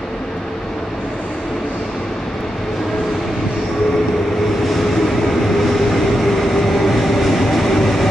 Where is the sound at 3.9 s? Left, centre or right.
Centre.